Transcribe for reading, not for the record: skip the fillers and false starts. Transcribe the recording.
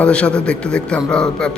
আমাদের সাথে দেখতে দেখতে আমরা।